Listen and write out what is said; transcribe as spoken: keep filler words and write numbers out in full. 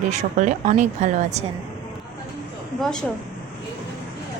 সকলে অনেক ভালো আছেন। বসো।